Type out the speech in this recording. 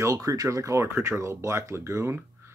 Gill creature, as I call it, a creature of the Black Lagoon.